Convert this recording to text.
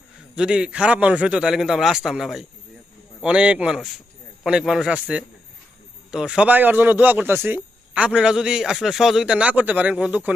যদি খারাপ মানুষ হইতো তাহলে কিন্তু আমরা আসতাম না ভাই। অনেক মানুষ, অনেক মানুষ আসছে। তো সবাই ওর জন্য দোয়া করতেছি। আপনারা যদি আসলে সহযোগিতা না করতে পারেন কোনো দুঃখ।